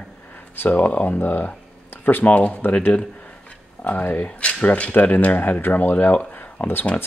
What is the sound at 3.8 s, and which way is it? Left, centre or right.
Speech, left.